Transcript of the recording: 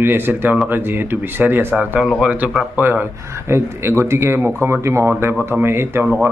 আছিল, তেওঁলোকে যিহেতু বিচাৰি আছে আৰু তেওঁলোকৰ এইটো প্ৰাপ্যই হয়, গতিকে মুখ্যমন্ত্ৰী মহোদয়ে প্ৰথমে এই তেওঁলোকৰ।